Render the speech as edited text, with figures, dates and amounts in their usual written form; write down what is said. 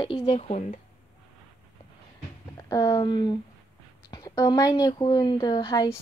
Ist der Hund. Meine Hund heißt.